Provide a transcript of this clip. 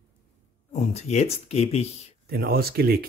Und jetzt gebe ich den ausgelegten